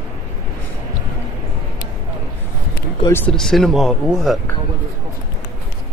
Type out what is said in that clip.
Who goes to the cinema at work?